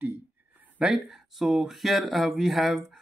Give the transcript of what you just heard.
T, right? So here we have